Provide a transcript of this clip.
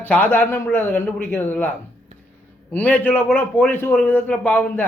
சாதாரண இல்லை அதை கண்டுபிடிக்கிறதெல்லாம். உண்மையை சொல்ல போனால் போலீஸும் ஒரு விதத்தில் பாவம் தான்.